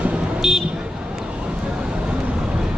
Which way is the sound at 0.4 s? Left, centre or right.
Centre.